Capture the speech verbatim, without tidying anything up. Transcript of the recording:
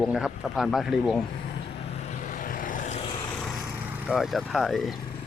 วงศ์นะครับสะพานบ้านคีรีวงศ์ ก็จะถ่าย